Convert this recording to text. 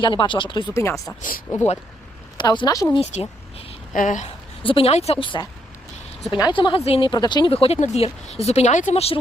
Я не бачила, щоб хтось зупинявся. Вот. А ось в нашому місті зупиняється усе. Зупиняються магазини, продавчині виходять на двір, зупиняється маршрут.